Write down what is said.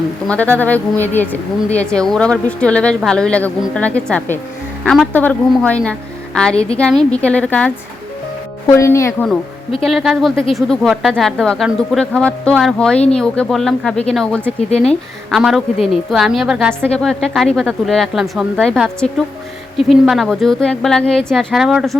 তোমাদের দাদাভাই ঘুম দিয়েছে, ওর আবার বৃষ্টি হলে বেশ ভালোই লাগে, ঘুমটা নাকি চাপে। আমার তো আবার ঘুম হয় না। আর এদিকে আমি বিকেলের কাজ করিনি এখনও। বিকেলের কাজ বলতে কি শুধু ঘরটা ঝাড় দেওয়া, কারণ দুপুরে খাবার তো আর হয়নি। ওকে বললাম খাবে কিনা, ও বলছে খিদে নেই, আমারও খিদে নেই। তো আমি আবার গাছ থেকে কয়েকটা কারি পাতা তুলে রাখলাম, সন্ধ্যায় ভাবছি একটু টিফিন বানাবো, যেহেতু একবেলা খেয়েছি আর 12:30টার সময়।